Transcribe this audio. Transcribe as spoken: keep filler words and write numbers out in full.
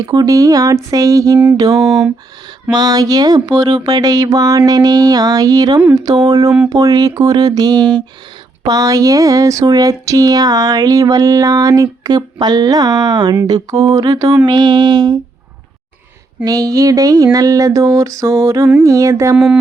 குடி ஆட்செய்கின்றோம். மாய பொருபடை வாணனை ஆயிரம் தோளும் பொழிகுருதி பாய சுழற்றிய ஆழி வல்லானுக்குப் பல்லாண்டு கூறுதுமே. நெய்யிடை நல்லதோர் சோறும் நியதமும்.